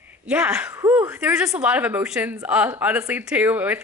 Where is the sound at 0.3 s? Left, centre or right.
Centre.